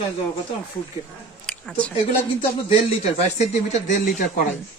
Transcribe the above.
Food grade. তো এগুলা কিন্তু আপনার 1.5 litre, 22 centimetre 1.5 litre কড়াই।